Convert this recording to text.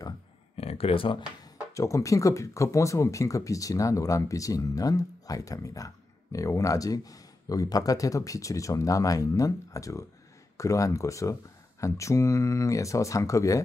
예, 그래서 조금 핑크, 겉모습은 핑크빛이나 노란빛이 있는 화이트입니다. 네, 요건 아직 여기 바깥에도 핏줄이 좀 남아있는 아주 그러한 곳을 한 중에서 상급의.